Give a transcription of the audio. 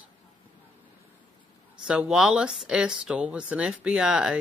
So Wallace Estill was an FBI